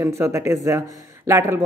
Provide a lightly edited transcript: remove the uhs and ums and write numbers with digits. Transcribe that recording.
So that is lateral